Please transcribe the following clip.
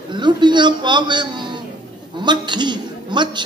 لڈیاں پاوے مکھی مچھر۔